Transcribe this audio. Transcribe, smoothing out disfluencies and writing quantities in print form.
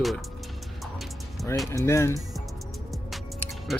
it, right? And then let's